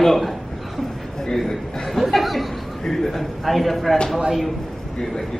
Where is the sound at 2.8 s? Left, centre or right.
Centre.